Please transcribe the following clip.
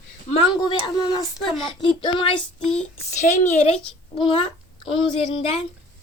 Mango ve ananaslı Lipton Ice Tea sevmeyerek buna 10 üzerinden.